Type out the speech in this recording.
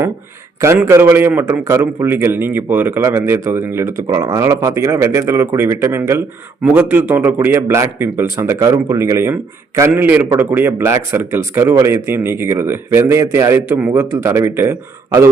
கண் கருவளையம் மற்றும் கரும்புள்ளிகள் நீங்கி போவதற்கெல்லாம் வெந்தயத்தை வந்து நீங்கள் எடுத்துக்கொள்ளலாம். அதனால் பார்த்தீங்கன்னா வெந்தயத்தில் இருக்கக்கூடிய விட்டமின்கள் முகத்தில் தோன்றக்கூடிய பிளாக் பிம்பிள்ஸ், அந்த கரும்புள்ளிகளையும் கண்ணில் ஏற்படக்கூடிய பிளாக் சர்க்கிள்ஸ் கருவளையத்தையும் நீக்குகிறது. வெந்தயத்தை அரைத்து முகத்தில் தடவிட்டு அது